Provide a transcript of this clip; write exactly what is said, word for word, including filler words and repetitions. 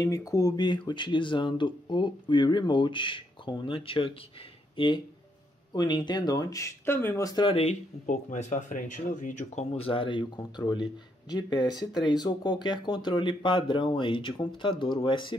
GameCube utilizando o Wii Remote com o Nunchuk e o Nintendont. Também mostrarei um pouco mais para frente no vídeo como usar aí o controle de P S três ou qualquer controle padrão aí de computador U S